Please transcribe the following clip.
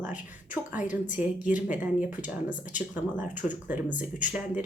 Çok ayrıntıya girmeden yapacağınız açıklamalar çocuklarımızı güçlendirir.